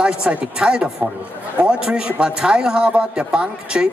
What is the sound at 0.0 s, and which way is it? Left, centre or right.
A man's voice, centre.